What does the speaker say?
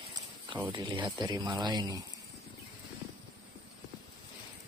Kalau dilihat dari Malai nih.